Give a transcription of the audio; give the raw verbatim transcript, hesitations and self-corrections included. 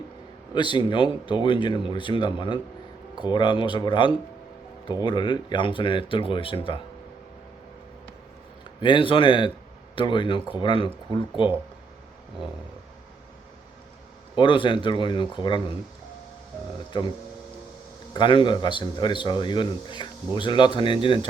의식용 도구인지는 모르겠습니다만은 코브라 모습을 한 도구를 양손에 들고 있습니다. 왼손에 들고 있는 코브라는 굵고 어, 오른손에 들고 있는 코브라는 어, 좀 가는 것 같습니다. 그래서 이거는 무엇을 나타내는지는.